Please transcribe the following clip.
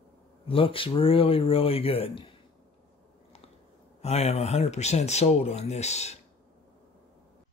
Looks really, really good. I am 100% sold on this.